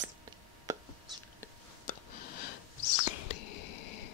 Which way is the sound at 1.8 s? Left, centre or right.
Left.